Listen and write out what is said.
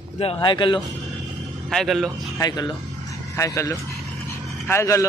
हाय कर लो, हाय कर लो, हाय कर लो, हाय कर लो, हाय कर लो।